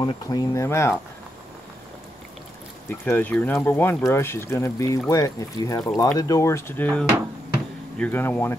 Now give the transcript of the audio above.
Want to clean them out because your number one brush is going to be wet, and if you have a lot of doors to do, you're going to want to